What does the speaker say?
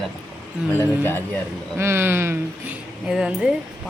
വളരെ ஜாலியாக இருந்தோம். இது வந்து.